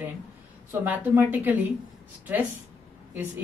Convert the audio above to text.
So mathematically, stress is